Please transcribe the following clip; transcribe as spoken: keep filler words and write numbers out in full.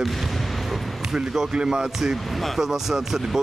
Φιλικό κλίμα, έτσι, ναι. Πες μας τις εντυπώσεις.